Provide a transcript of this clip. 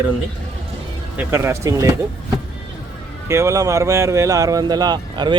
ఉంది, ఎక్కడ రస్టింగ్ లేదు. కేవలం 66,660.